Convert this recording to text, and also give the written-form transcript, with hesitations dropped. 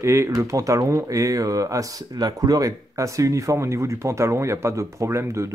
Et le pantalon est la couleur est assez uniforme au niveau du pantalon, il n'y a pas de problème de